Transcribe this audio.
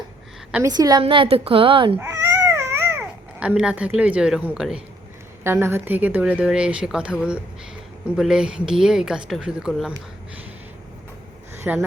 আমি ছিলাম না এতক্ষণ, আমি না থাকলে ওই যে ওইরকম করে রান্নাঘর থেকে দৌড়ে দৌড়ে এসে কথা বলে গিয়ে ওই কাজটা শুধু করলাম। রান্না।